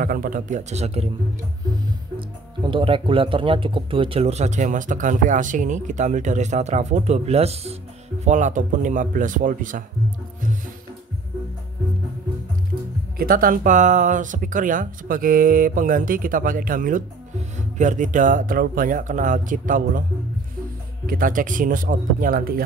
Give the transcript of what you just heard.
Akan pada pihak jasa kirim. Untuk regulatornya cukup dua jalur saja ya mas. Tegangan VAC ini kita ambil dari trafo 12 volt ataupun 15 volt bisa. Kita tanpa speaker ya, sebagai pengganti kita pakai dummy load biar tidak terlalu banyak kena cipta bolo. Kita cek sinus outputnya nanti ya.